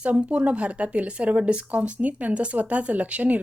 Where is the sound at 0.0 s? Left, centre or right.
Right.